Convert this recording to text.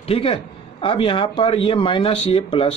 ठीक है। अब यहाँ पर ये माइनस ये प्लस।